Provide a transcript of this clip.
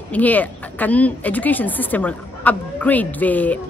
Enge kan education system rawn upgrade ve.